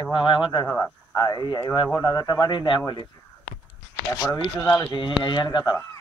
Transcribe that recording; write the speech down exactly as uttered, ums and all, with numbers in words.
পঞ্চাশ হাজার। আর এই এই পনেরো হাজারটা বাড়িয়ে নেয় বলেছি। এরপরে ওই তো জাল এইখানে কাতারা।